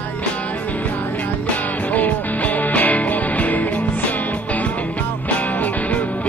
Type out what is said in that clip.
(no speech)